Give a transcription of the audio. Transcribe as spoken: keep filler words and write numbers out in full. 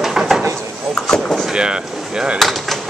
Yeah, yeah, it is.